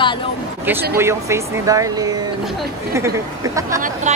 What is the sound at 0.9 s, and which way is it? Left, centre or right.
A woman's voice, centre.